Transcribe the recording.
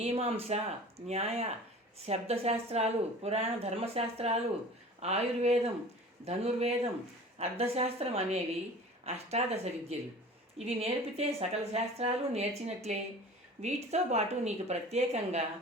మీమాంస, న్యాయ, శబ్దశాస్త్రాలు, పురాణ ధర్మశాస్త్రాలు, ఆయుర్వేదం, ధనుర్వేదం, అర్థశాస్త్రం అనేవి అష్టాదశ విద్యలు. ఇవి నేర్పితే సకల శాస్త్రాలు నేర్చినట్లే. వీటితో పాటు నీకు ప్రత్యేకంగా.